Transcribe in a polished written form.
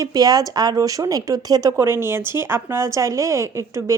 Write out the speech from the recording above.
পেঁয়াজ আর রসুন একটু থেতো করে নিয়েছি, আপনারা চাইলে একটু।